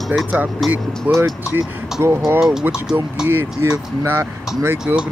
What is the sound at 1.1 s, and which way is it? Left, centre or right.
Speech, right.